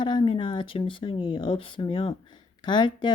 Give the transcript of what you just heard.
사람이나 짐승이 없으며 갈대.